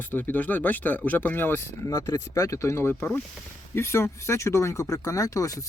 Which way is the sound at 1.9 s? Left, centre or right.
Left.